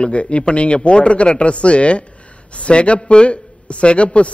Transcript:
உங்களுக்கு இப்ப நீங்க போட்டிருக்கிற ட்ரெஸ் சிகப்பு சிகப்பு.